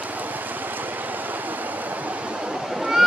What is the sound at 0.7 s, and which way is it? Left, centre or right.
Waves, right.